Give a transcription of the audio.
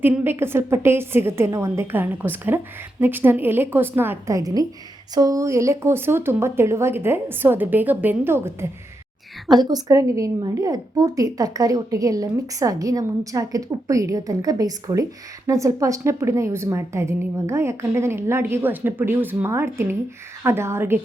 ತಿನ್ನಬೇಕಾದ್ರೆ ಸ್ವಲ್ಪ ಟೇಸ್ಟ್ ಸಿಗುತ್ತೆ ಅನ್ನೋ ಒಂದೇ ಕಾರಣಕ್ಕೋಸ್ಕರ. ನೆಕ್ಸ್ಟ್ ನಾನು ಎಲೆಕೋಸನ್ನ ಹಾಕ್ತಾಯಿದ್ದೀನಿ. ಸೊ ಎಲೆಕೋಸು ತುಂಬ ತೆಳುವಾಗಿದೆ, ಸೊ ಅದು ಬೇಗ ಬೆಂದೋಗುತ್ತೆ. ಅದಕ್ಕೋಸ್ಕರ ನೀವೇನು ಮಾಡಿ, ಅದು ಪೂರ್ತಿ ತರಕಾರಿ ಒಟ್ಟಿಗೆ ಎಲ್ಲ ಮಿಕ್ಸ್ ಆಗಿ ನಾನು ಮುಂಚೆ ಹಾಕಿದ ಉಪ್ಪು ಹಿಡಿಯೋ ತನಕ ಬೇಯಿಸ್ಕೊಳ್ಳಿ. ನಾನು ಸ್ವಲ್ಪ ಅರಿಶಿನ ಪುಡಿನ ಯೂಸ್ ಮಾಡ್ತಾಯಿದ್ದೀನಿ ಇವಾಗ, ಯಾಕಂದರೆ ನಾನು ಎಲ್ಲ ಅಡುಗೆಗೂ ಅರಿಶಿನ ಪುಡಿ ಯೂಸ್ ಮಾಡ್ತೀನಿ, ಅದು ಆರೋಗ್ಯಕ್ಕೆ.